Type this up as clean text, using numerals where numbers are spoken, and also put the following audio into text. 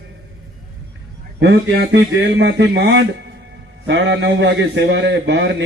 હું ત્યાંથી જેલમાંથી માંડ 9:30 વાગે સવારે બહાર.